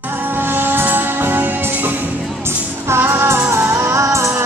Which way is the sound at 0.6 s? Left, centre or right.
Right.